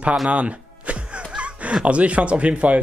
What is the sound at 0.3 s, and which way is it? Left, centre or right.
Music, right.